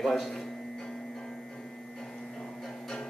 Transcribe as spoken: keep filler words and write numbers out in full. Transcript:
关系。